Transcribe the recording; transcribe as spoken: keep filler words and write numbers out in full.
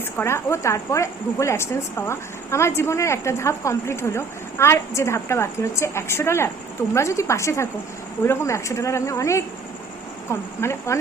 করা ও তারপর Google AdSense পাওয়া। আমার জীবনের একটা ধাপ কমপ্লিট হলো, আর যে ধাপটা বাকি হচ্ছে একশো ডলার। তোমরা যদি পাশে থাকো, ওই রকম একশো ডলার আমি অনেক কম, মানে অনেক।